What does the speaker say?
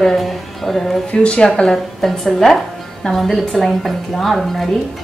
ஒரு fuchsia colour பென்சிலில் நம்ம வந்து லிப்ஸை லைன் பண்ணிக்கலாம். அது முன்னாடி.